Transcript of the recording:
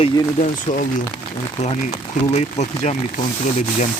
Yeniden su alıyor. Yani hani kurulayıp bakacağım, bir kontrol edeceğim.